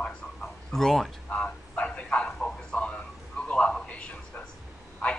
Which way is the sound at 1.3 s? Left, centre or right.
Centre.